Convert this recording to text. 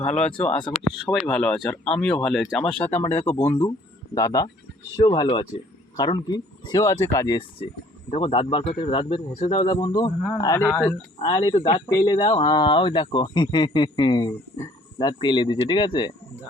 ভালো আছো? আশা করছি সবাই ভালো আছে, আর আমিও ভালো আছি। আমার সাথে আমার দেখো বন্ধু দাদা, সেও ভালো আছে। কারণ কি, সেও আজকে কাজে এসছে। দেখো দাঁত বার করতে, দাঁত বের হেসে দাও দা বন্ধু। আরে একটু দাঁত কেলে দাও। হ্যাঁ ওই দেখো দাঁত কেলে দিচ্ছে, ঠিক আছে।